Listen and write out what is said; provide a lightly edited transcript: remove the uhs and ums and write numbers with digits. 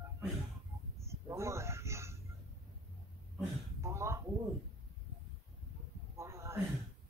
One more. One more. Oi. One more.